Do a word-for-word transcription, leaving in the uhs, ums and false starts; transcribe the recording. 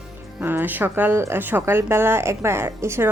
সকাল সকালবেলা একবার এসে।